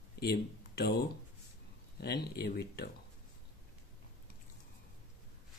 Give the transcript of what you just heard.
A tau and AB tau.